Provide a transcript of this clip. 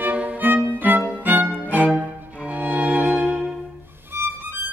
(no speech)